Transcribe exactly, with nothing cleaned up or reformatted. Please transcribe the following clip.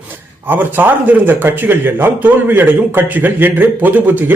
அவர் சார்ந்திருந்த கட்சிகள் எல்லாம் தோல்வியடையும் கட்சிகள் என்றே பொது புத்தியில்.